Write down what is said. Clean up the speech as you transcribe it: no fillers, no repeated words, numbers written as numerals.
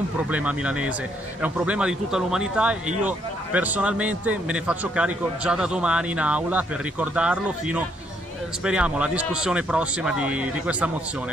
Un problema milanese, è un problema di tutta l'umanità e io personalmente me ne faccio carico già da domani in aula per ricordarlo fino, speriamo, alla discussione prossima di questa mozione.